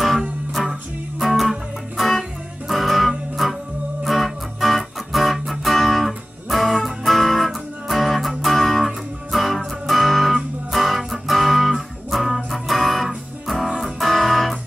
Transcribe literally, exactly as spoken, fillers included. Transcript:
Treat me like you did the night before. Last night was the night I will remember you by. When I think of things you did.